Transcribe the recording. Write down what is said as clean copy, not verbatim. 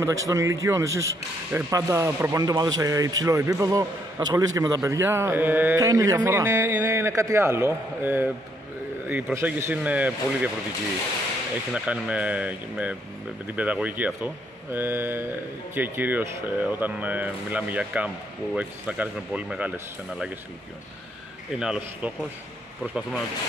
Μεταξύ των ηλικιών, εσείς πάντα προπονείτε ομάδες σε υψηλό επίπεδο, ασχολείστε και με τα παιδιά. Ποια είναι η διαφορά; Είναι κάτι άλλο. Η προσέγγιση είναι πολύ διαφορετική. Έχει να κάνει με την παιδαγωγική αυτό. Και κυρίως όταν μιλάμε για κάμπ που έχεις να κάνεις με πολύ μεγάλες εναλλαγές ηλικιών. Είναι άλλος ο στόχος. Προσπαθούμε να τους